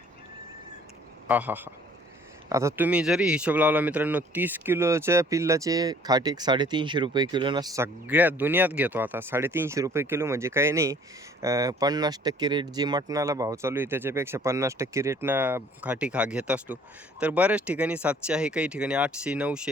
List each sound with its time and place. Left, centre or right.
1.3 s speech: centre